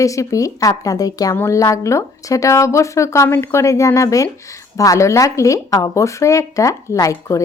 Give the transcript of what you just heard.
Recipe আপনাদের কেমন লাগলো সেটা অবশ্যই কমেন্ট করে জানাবেন। ভালো লাগলে অবশ্যই একটা লাইক করে।